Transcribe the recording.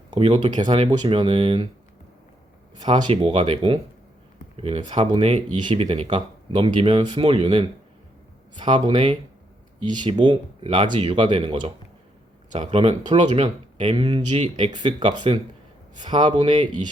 그럼 이것도 계산해 보시면은 45가 되고 여기는 4분의 20이 되니까 넘기면 small u는 4분의 25 large U가 되는 거죠. 자, 그러면 풀어주면 mgx 값은 4분의